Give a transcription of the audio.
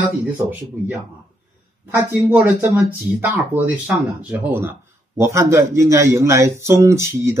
底的走势不一样啊，它经过了这么几大波的上涨之后呢，我判断应该迎来中期的。